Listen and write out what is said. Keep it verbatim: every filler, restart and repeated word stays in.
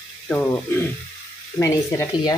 तो मैंने इसे रख लिया।